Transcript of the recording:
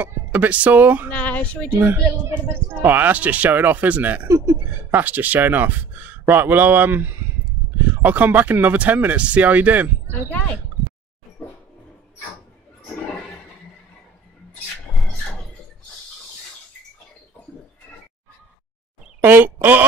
A bit sore? No, should we do a little bit of a All right, that's just showing off, isn't it? That's just showing off. Right, well, I'll come back in another 10 minutes to see how you're doing. Okay. Oh, oh,